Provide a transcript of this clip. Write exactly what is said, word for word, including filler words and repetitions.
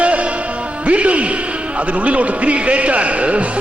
വീണ്ടും അതിനുള്ളിലോട്ട് തിരികെ കയറ്റാൻ.